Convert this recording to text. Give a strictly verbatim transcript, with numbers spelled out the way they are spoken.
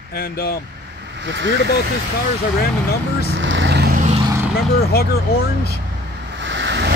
And um, what's weird about this car is I ran the numbers. Remember Hugger Orange?